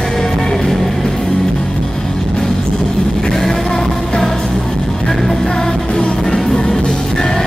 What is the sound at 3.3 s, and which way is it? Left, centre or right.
Music, centre.